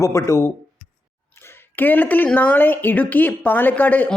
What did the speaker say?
രൂപപ്പെട്ടു. കേരളത്തിൽ നാളെ ഇടുക്കി, പാലക്കാട്,